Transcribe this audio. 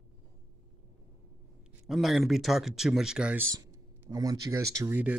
I'm not going to be talking too much, guys. I want you guys to read it.